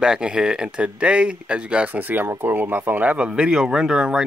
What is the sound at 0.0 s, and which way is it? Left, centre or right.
Speech, centre.